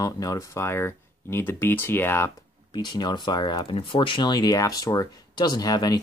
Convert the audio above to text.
Notifier. You need the BT app, BTNotifier app, and unfortunately the App Store doesn't have